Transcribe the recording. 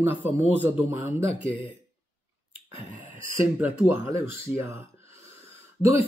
Una famosa domanda che è sempre attuale, ossia: dove